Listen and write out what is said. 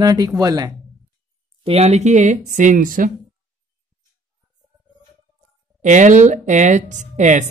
Not equal है। तो यहां लिखिए सिंस LHS।